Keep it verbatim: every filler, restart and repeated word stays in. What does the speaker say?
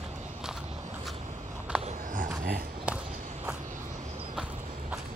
まあね。